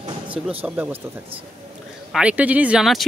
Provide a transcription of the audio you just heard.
সেগুলো সব ব্যবস্থা থাকছে। আরেকটা জিনিস জানার ছিল।